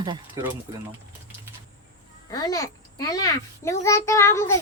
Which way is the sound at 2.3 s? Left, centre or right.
Centre.